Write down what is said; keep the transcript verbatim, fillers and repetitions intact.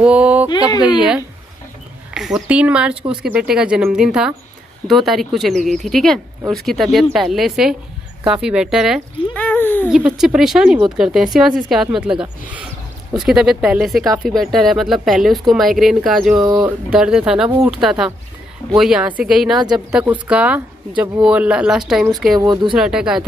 वो कब गई है? वो तीन मार्च को उसके बेटे का जन्मदिन था, दो तारीख को चली गई थी, ठीक है। और उसकी तबीयत पहले से काफ़ी बेटर है। ये बच्चे परेशान ही बहुत करते हैं, सिवाय इसके हाथ मत लगा। उसकी तबीयत पहले से काफ़ी बेटर है, मतलब पहले उसको माइग्रेन का जो दर्द था ना वो उठता था। वो यहाँ से गई ना, जब तक उसका, जब वो लास्ट टाइम उसके वो दूसरा अटैक आया था।